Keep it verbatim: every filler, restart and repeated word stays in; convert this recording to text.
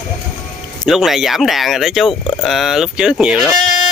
Lúc này giảm đàn rồi đó chú, à, lúc trước nhiều lắm.